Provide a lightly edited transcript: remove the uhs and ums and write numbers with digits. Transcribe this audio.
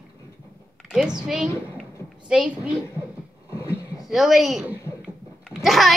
This thing saved me so many times.